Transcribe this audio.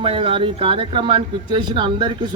గారు ఈ కార్యక్రమానికి ఇచ్చేసిన అందరికీ.